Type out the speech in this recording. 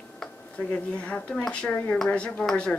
So again, you have to make sure your reservoirs are